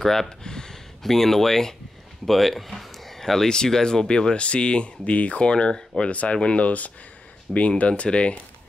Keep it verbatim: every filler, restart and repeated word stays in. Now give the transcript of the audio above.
Wrap being in the way, but at least you guys will be able to see the corner or the side windows being done today.